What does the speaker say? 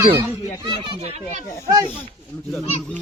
তো।